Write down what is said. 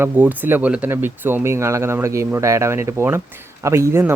ഗോഡ്സിലെ പോലെ തന്നെ ബിഗ് സോമ്പിയും കാണൊക്കെ നമ്മുടെ ഗെയിമിലോട്ട് ആഡ് ആവാനായിട്ട് പോകണം. അപ്പോൾ ഇത്.